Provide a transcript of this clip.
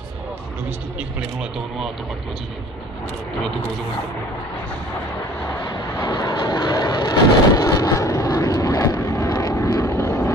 Do výstupních plynů letounu a to pak tvoří tuhletu kouřovou stopu.